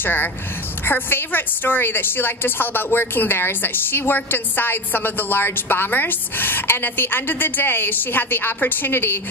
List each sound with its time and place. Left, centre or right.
0.0 s a woman's voice: left